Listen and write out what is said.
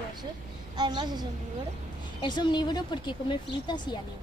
Huesos. Además es omnívoro. Es omnívoro porque come frutas y animales.